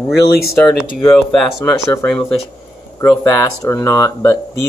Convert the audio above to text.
Really started to grow fast. I'm not sure if rainbowfish grow fast or not, but